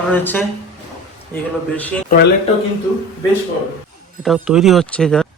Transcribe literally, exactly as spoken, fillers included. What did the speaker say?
রয়েছে, এগুলো বেশি। টয়লেটটাও কিন্তু বেশ বড়, এটাও তৈরি হচ্ছে যা।